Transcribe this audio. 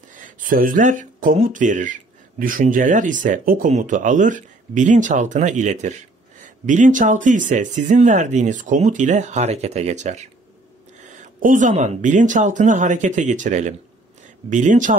Sözler komut verir. Düşünceler ise o komutu alır, bilinçaltına iletir. Bilinçaltı ise sizin verdiğiniz komut ile harekete geçer. O zaman bilinçaltını harekete geçirelim. Bilinçaltı.